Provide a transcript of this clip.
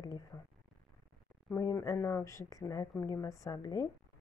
المهم أنا وجدت معكم اليوم الصابلي.